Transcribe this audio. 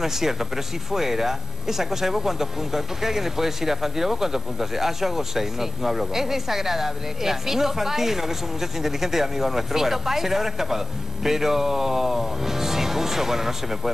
No es cierto, pero si fuera, esa cosa de vos cuántos puntos, porque alguien le puede decir a Fantino, vos cuántos puntos haces, ah, yo hago 6, no hablo con Es desagradable, claro. No Fantino, que es un muchacho inteligente y amigo nuestro, bueno, se le habrá escapado. Pero si puso, bueno, no se me puede.